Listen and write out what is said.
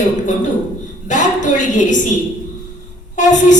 ಉಟ್ಕೊಂಡು bag ತೋಳಿಗೇರಿಸಿ office.